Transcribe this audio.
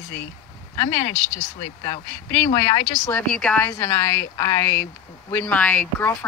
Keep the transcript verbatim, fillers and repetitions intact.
I managed to sleep though. But anyway, I just love you guys, and I, I when my girlfriend